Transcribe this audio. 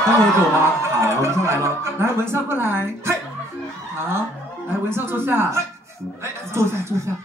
跟我走吗？好，文少来了，来文少过来，嘿，好，来文少坐下，坐下坐下。